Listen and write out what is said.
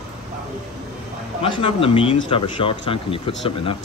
Imagine having the means to have a shark tank and you put something that